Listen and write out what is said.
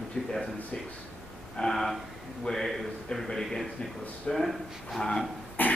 2006, where it was everybody against Nicholas Stern.